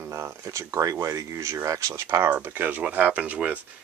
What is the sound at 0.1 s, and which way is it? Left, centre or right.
Speech, right.